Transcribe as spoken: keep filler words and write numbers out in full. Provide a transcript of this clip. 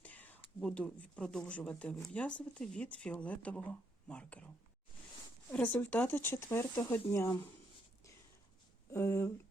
Буду продовжувати вив'язувати від фіолетового маркеру. Результати четвертого дня.